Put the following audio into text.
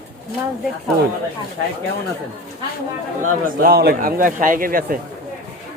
মাছ দেখ। কই? শাহেক কেমন আছেন? আসসালামু আলাইকুম। আমরা শাহেকের কাছে।